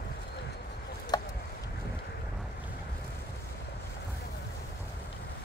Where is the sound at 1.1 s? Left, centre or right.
Centre.